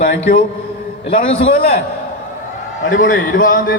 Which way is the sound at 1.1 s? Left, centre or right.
Left.